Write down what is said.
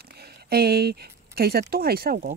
其實都係膝頭哥。